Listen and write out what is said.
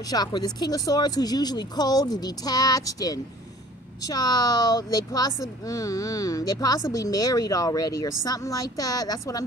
Chakra. This King of Swords who's usually cold and detached and child, they possibly married already or something like that. That's what I'm